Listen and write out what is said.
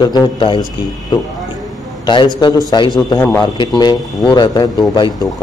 करते हैं टाइल्स की, तो टाइल्स का जो साइज़ होता है मार्केट में वो रहता है 2 बाई 2 का।